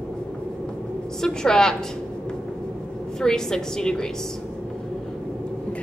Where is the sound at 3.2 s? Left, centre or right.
Centre.